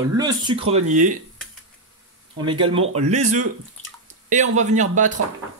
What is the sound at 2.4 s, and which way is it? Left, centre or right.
A man's voice, centre.